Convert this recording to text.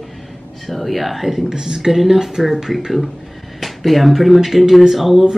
So yeah, I think this is good enough for Prepoo. But yeah, I'm pretty much gonna do this all over.